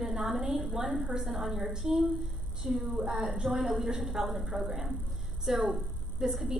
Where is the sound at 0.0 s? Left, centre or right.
Centre.